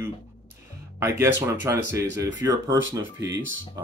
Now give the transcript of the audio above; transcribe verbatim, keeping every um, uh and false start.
I guess what I'm trying to say is that if you're a person of peace,